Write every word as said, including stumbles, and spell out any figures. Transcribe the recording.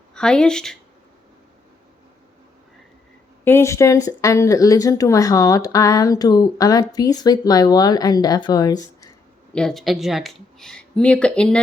Highest instincts and listen to my heart. I am to I'm at peace with my world and affairs. Yes, exactly. మీ యొక్క inner.